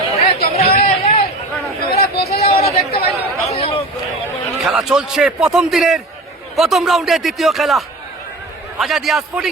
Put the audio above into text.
খেলা চলছে প্রথম দিনের প্রথম রাউন্ডের দ্বিতীয় খেলা। আজাদিয়া স্পোর্টিং।